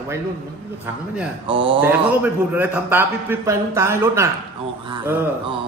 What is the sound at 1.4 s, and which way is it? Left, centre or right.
Speech, centre.